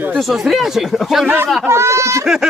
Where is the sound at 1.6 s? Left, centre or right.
Right.